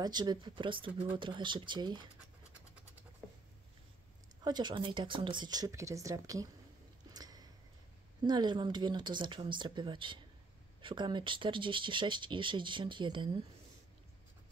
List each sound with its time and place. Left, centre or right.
0.0 s speech: centre
4.5 s speech: centre
7.2 s a sound: centre
8.2 s speech: centre